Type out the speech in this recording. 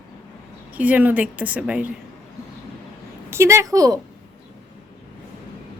কি যেন দেখতেছে বাইরে। কি দেখো?